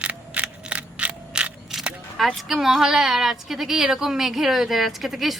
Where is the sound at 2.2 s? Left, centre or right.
Centre.